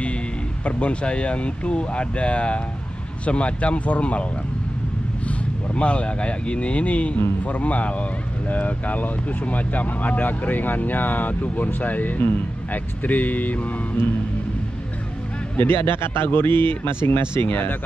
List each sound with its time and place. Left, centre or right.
0.7 s speech: left
5.3 s speech: left
15.6 s speech: left